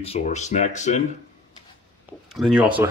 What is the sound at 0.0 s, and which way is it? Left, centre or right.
Speech, left.